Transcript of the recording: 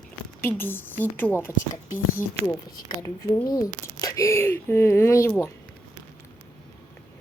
Підготовочка, підготовочка, розумієте? Ну його.